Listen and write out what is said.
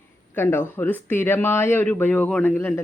കണ്ടോ, ഒരു സ്ഥിരമായ ഒരു ഉപയോഗമാണെങ്കിൽ.